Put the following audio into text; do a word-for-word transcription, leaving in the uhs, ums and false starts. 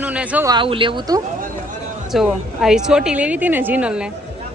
ને જો આવું લેવું તું, જો આવી ચોટી લેવી હતી ને જીનલને.